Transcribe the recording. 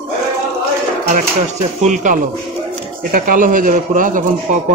আর একটা আসছে ফুল কালো, এটা কালো হয়ে যাবে পুরো যখন।